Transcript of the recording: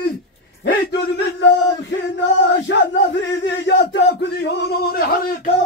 Iddu d mella lxina, canna tridi ya taked yun ur iḥriq